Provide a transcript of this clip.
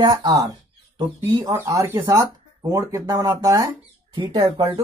है आर, तो पी और आर के साथ कोण कितना बनाता है, थीटा इक्वल to.